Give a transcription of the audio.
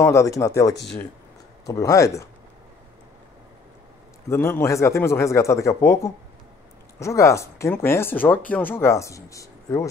Uma olhada aqui na tela aqui de Tomb Raider. Ainda não resgatei, mas vou resgatar daqui a pouco. Jogaço. Quem não conhece, joga, que é um jogaço, gente. Eu